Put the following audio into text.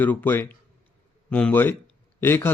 रुपये. मुंबई. एक.